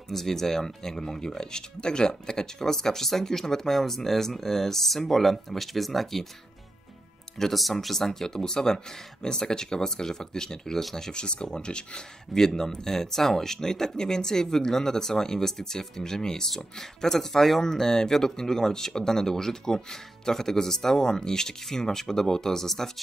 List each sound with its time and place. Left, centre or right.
0.1 s speech: centre
7.3 s speech: centre